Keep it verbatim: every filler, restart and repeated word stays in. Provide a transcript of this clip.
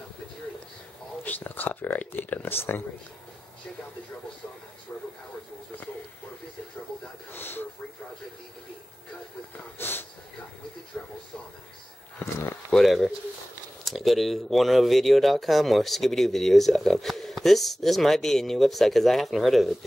There's no copyright date on this thing. Check out the Dremel SawMax wherever power tools are sold, or visit Dremel dot com for a free project D V D. Cut with confidence. Cut with the Dremel SawMax. Whatever. I go to one oh video dot com or Scooby Doo videos dot com. This, this might be a new website because I haven't heard of it.